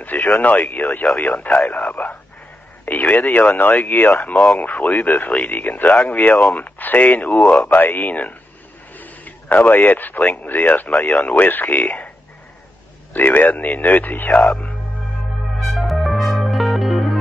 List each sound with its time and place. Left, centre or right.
0.0 s speech: left
1.7 s a sound: left
2.8 s speech: left
4.3 s speech: left
5.3 s a man's voice: left
13.1 s speech: left
15.6 s music: centre